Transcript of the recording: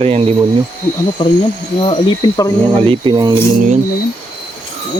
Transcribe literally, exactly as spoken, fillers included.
Rin ang demonyo. Ano pa rin yan? Uh, alipin pa rin yan. Yung alipin ng demonyo yan. Ano yan?